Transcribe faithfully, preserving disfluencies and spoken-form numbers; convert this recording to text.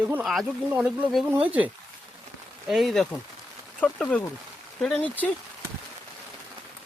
দেখুন আজও কিন্তু অনেকগুলো বেগুন হয়েছে। এই দেখুন ছোট্ট বেগুন পেড়ে নিচ্ছি।